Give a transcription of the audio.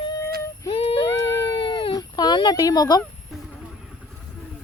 കാണട്ടോ ഈ മുഖം.